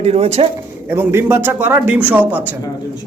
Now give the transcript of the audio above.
রয়েছে এবং ডিম বাচ্চা করা, ডিম সহ পাচ্ছেন। হ্যাঁ, ডিম।